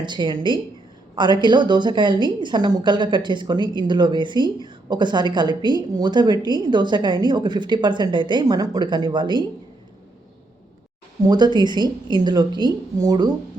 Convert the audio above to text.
చేయండి. అరకిలో దోసకాయల్ని సన్న ముక్కలుగా కట్ చేసుకొని ఇందులో వేసి ఒకసారి కలిపి మూత పెట్టి దోసకాయని ఒక 50% అయితే మనం ఉడకనివ్వాలి. మూత తీసి ఇందులోకి 3